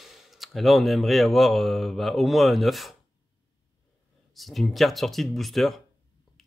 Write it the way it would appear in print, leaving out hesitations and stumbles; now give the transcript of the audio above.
Là, on aimerait avoir au moins un 9. C'est une carte sortie de booster.